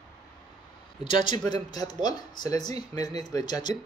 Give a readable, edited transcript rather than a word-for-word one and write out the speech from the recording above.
እጃችን በደንብ ታጥቧል። ስለዚህ marinate በእጃችን።